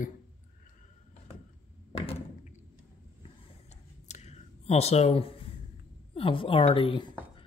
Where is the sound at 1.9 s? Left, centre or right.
Left.